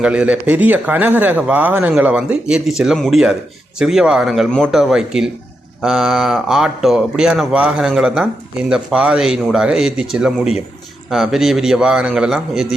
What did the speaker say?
இதில் பெரிய கனகரக வாகனங்களை வந்து ஏற்றி செல்ல முடியாது. சிறிய வாகனங்கள், motor vehicle, auto இப்படியான வாகனங்களை தான் இந்த பாதையினூடாக ஏற்றி செல்ல முடியும். பெரிய பெரிய வாகனங்களெல்லாம் ஏற்றி.